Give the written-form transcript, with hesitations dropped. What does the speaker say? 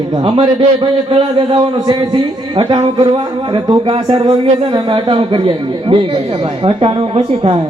અમારે બે ભાઈને તળાજા જવાનું છે અહીંથી અટાણું કરવા, એટલે તું ઘાસ વવીએ છે ને, અમે અટાણું કરી આવીએ બે ભાઈ. અટાણું પછી થાય.